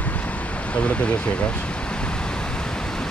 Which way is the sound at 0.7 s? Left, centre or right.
Left.